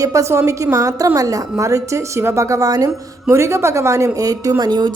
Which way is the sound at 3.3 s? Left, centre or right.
Right.